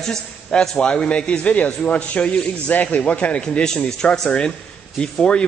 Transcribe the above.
That's why we make these videos. We want to show you exactly what kind of condition these trucks are in before you